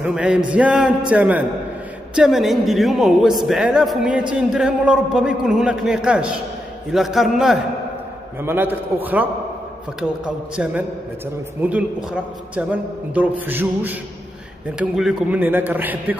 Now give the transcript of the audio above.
معايا مزيان الثمن عندي اليوم هو 7200 درهم، ولا ربما يكون هناك نقاش. الا قارناه مع مناطق أخرى فكنلقاو الثمن مثلا في مدن أخرى في الثمن مضروب في جوج. يعني كنقول لكم من هنا كنرحب بكم.